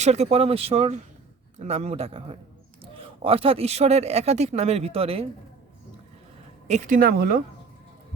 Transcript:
ঈশ্বরকে পরমেশ্বর নামেও ডাকা হয়। অর্থাৎ ঈশ্বরের একাধিক নামের ভিতরে একটি নাম হলো।